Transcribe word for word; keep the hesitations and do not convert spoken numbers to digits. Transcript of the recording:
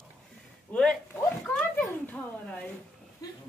ओए। वो कहाँ उठा रहा है?